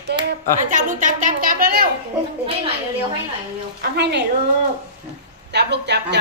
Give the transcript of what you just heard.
อ่ะ จับลูกจับจับจับเร็ว ให้หน่อยเร็วๆให้หน่อยเร็ว เอาให้หน่อยลูก จับลูกจับจับ.